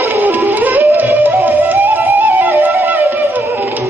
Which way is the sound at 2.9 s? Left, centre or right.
Right.